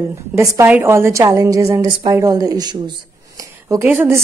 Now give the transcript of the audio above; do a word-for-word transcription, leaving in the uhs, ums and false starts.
Despite all the challenges and despite all the issues. Okay, so this.